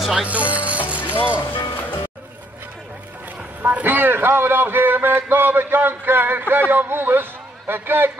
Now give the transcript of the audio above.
Hier gaan we, dames en heren, met Norbert Janke en Gerjan Woelders. En kijk.